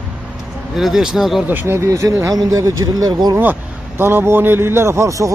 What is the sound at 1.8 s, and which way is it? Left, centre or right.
A man's voice, right.